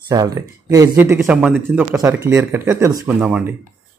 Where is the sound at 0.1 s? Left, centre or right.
Centre.